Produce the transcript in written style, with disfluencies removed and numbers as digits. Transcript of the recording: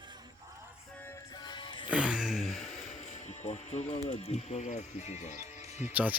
কষ্ট পাবে, দুঃখ পাবে, কিছু পাবে। চাচি।